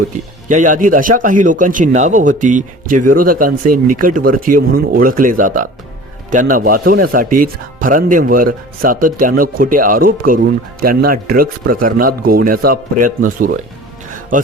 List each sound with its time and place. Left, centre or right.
0.4 s speech: right